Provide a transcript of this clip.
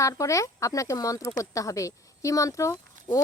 তারপরে আপনাকে মন্ত্র করতে হবে। কি মন্ত্র?